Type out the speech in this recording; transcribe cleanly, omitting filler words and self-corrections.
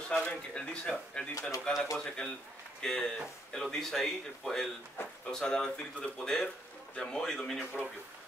Saben que él dice, pero cada cosa que él los dice ahí, él los ha dado espíritu de poder, de amor y dominio propio.